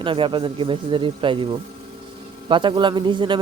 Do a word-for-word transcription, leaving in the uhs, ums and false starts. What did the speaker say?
আমি আপনাদেরকে মেসেজে রিপ্লাই দিব। বাচ্চাগুলো আমি নিচে নামে।